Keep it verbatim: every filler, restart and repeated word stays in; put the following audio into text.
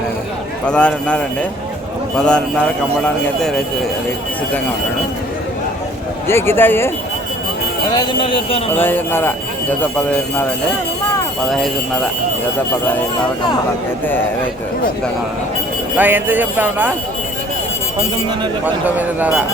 పదహారున్నర అండి. పదహారున్నర అమ్మడానికి అయితే రైతు రైతు సిద్ధంగా ఉన్నాడు. ఏ గితాయి? పదహైదున్నర జత, పదహైదున్నర అండి. పదహైదున్నర జత, పదహైదున్నర అమ్మడానికి అయితే రైతు సిద్ధంగా ఉన్నాడు. నా ఎంత చెప్తావునా? పంతొమ్మిదిన్నర. పంతొమ్మిదిన్నర.